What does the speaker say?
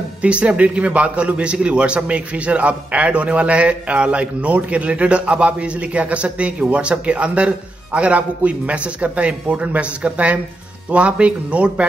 तीसरे अपडेट की मैं बात कर लूं, बेसिकली व्हाट्सएप में एक फीचर अब ऐड होने वाला है लाइक नोट के रिलेटेड। अब आप इजीली क्या कर सकते हैं कि व्हाट्सएप के अंदर अगर आपको कोई मैसेज करता है, इंपॉर्टेंट मैसेज करता है, तो वहां पे एक नोट पैड।